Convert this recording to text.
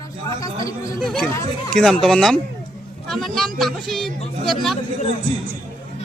28 তারিখ পর্যন্ত। কি নাম তোমার নাম? আমার নাম তাপসী দেবনাথ।